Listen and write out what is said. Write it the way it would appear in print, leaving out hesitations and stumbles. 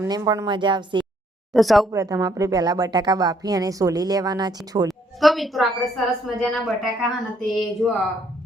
તમને પણ મજા આવશે. તો સૌ પ્રથમ આપણે પહેલાં બટાકા બાફી અને સોલી લેવાના છે. છોલી. તો મિત્રો, આપણે સરસ મજાના બટાકા હા ને તે જો.